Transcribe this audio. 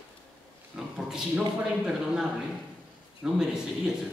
¿no? Porque si no fuera imperdonable, no merecería ser.